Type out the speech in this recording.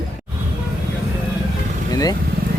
ఏంది?